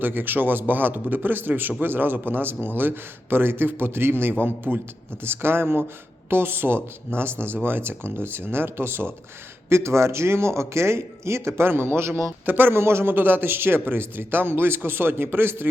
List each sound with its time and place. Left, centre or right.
0.0 s a man's voice: right
12.5 s a man's voice: right